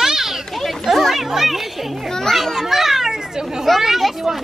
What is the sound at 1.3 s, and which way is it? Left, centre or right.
A child's voice, centre.